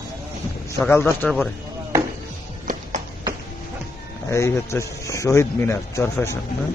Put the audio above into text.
সকাল 10টার পরে। এই হচ্ছে শহীদ মিনার চরফ্যাশন।